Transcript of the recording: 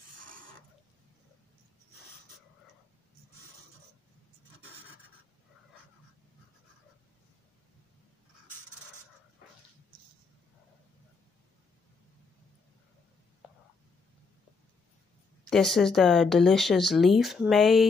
This is the Delicious Leaf Maze.